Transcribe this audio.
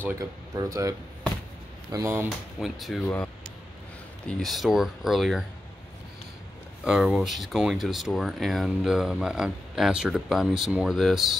Like a prototype. My mom went to the store earlier, or well, she's going to the store, and I asked her to buy me some more of this.